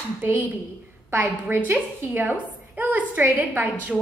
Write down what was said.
Baby by Bridget Hios, illustrated by